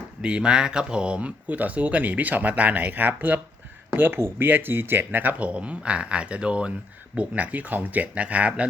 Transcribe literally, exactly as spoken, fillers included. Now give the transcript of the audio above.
ดีมากครับผม คู่ต่อสู้ก็หนีบิชอปมาตาไหนครับ เพื่อเพื่อผูกเบี้ย จี เจ็ด นะครับผมอ่าอาจจะโดนบุกหนักที่คลอง เจ็ด นะครับแล้ว